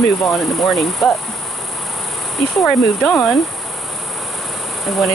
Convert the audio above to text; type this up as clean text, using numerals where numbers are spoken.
Move on in the morning, but before I moved on, I wanted